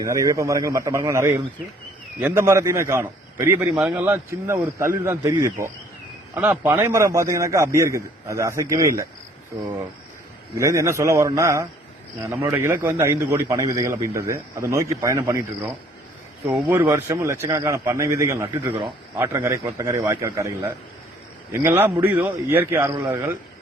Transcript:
நிறைய வேப்ப மரங்கள், மற்ற மரங்கள் நிறைய இருந்துச்சு. எந்த மரத்தையுமே காணும். பெரிய பெரிய மரங்கள்லாம் சின்ன ஒரு தளிர் தான் தெரியுது இப்போ. ஆனா பனை மரம் பாத்தீங்கன்னாக்கா அப்படியே இருக்குது, அது அசைக்கவே இல்லை. ஸோ இதுல இருந்து என்ன சொல்ல வரோம்னா, நம்மளோட இலக்கு வந்து 5 கோடி பனை விதைகள் அப்படின்றது. அதை நோக்கி பயணம் பண்ணிட்டு இருக்கிறோம். ஸோ ஒவ்வொரு வருஷமும் லட்சக்கணக்கான பனை விதைகள் நட்டுட்டு இருக்கிறோம். ஆற்றங்கரை, குளத்தங்கரை, வாய்க்கால் கரைகள்ல எங்கெல்லாம் முடியுதோ இயற்கை ஆர்வலர்கள்.